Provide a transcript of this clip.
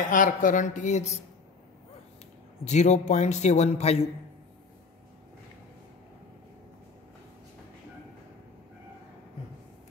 IR current is 0.75.